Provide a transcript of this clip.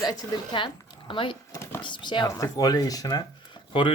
Açılırken ama hiçbir şey olmaz. Artık oley işine.